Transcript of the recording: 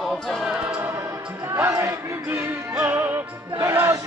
Enfin, la République de la.